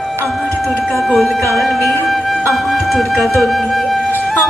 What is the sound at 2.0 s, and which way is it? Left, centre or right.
Music, centre.